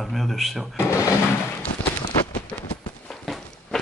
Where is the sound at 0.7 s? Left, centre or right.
Left.